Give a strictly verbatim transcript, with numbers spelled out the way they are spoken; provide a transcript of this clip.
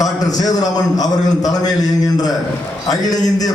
Doctor Sethuraman அவர்களின் தலைமையில் இயங்குகின்ற அகில இந்திய.